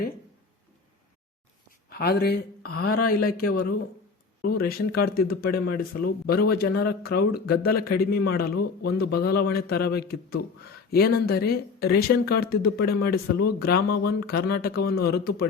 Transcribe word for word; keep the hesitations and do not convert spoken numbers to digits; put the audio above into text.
ಆದರೆ ಆಹಾರ ಇಲಾಖೆಯವರು ರೇಷನ್ ಕಾರ್ಡ್ ತಿದ್ದುಪಡಿ ಮಾಡಿಸಲು ಬರುವ ಜನರ ಕ್ರೌಡ್ ಗದ್ದಲ ಕಡಿಮೆ ಮಾಡಲು ಒಂದು ಬದಲಾವಣೆ ತರಬೇಕಿತ್ತು. ಏನೆಂದರೆ, ರೇಷನ್ ಕಾರ್ಡ್ ತಿದ್ದುಪಡಿ ಮಾಡಿಸಲು ಗ್ರಾಮ ಒನ್ ಕರ್ನಾಟಕವನ್ನು ಹೊರತುಪಡಿಸಿ.